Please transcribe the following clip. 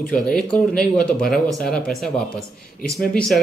हुआ था 1 करोड़, नहीं हुआ तो भरा हुआ सारा पैसा वापस। इसमें भी।